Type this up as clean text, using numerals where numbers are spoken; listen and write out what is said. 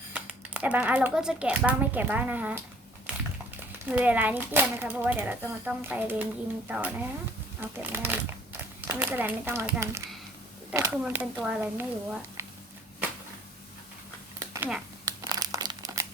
แต่บางอันเราก็จะแกะบ้างไม่แกะบ้างนะคะ มีเวลานิดเดียวนะคะ เพราะว่าเดี๋ยวเราจะมาต้องไปเรียนยิมต่อนะคะเอาเก็บไม่ได้ ไม่เป็นไรไม่ต้องแล้วกัน แต่คือมันเป็นตัวอะไรไม่รู้อะ เนี่ย